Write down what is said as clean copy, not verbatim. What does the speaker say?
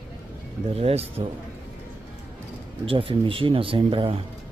Del resto già Fiumicino sembra